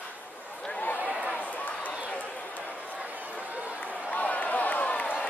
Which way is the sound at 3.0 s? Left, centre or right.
Right.